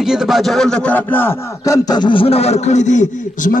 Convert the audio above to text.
د باجوړ د طرف نه کم تجویزونه ورکړي دي. زموږ.